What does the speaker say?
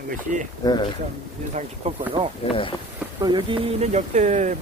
것이 예. 참 인상 깊었고요. 예. 또 여기는 역대.